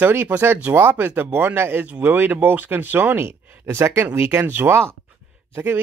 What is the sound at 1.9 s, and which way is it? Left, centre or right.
Speech, right.